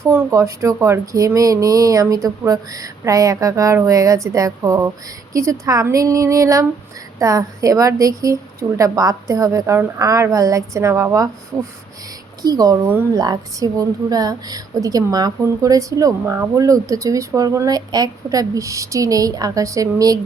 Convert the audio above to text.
ভীষণ কষ্টকর, ঘেমে নিয়ে আমি তো পুরো প্রায় একাকার হয়ে গেছে। দেখো কিছু থাম্বনেইল নিয়ে নিলাম। তা এবার দেখি চুলটা বাঁধতে হবে, কারণ আর ভাল লাগছে না বাবা। উফ, কি গরম লাগছে বন্ধুরা। ওদিকে মা ফোন করেছিল, মা বললো উত্তর 24 পরগনায় এক ফোঁটা বৃষ্টি নেই, আকাশে মেঘ।